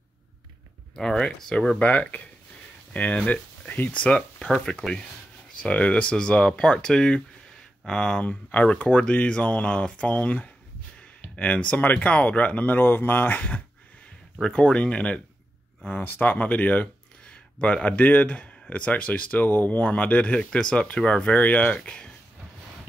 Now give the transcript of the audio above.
All right, so we're back and it heats up perfectly. So this is part two. I record these on a phone, and somebody called right in the middle of my recording and it stopped my video. But I did, it's actually still a little warm. I did hook this up to our Variac.